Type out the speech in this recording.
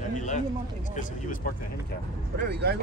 He left. It's because he was parked in a handicap. Whatever, you guys.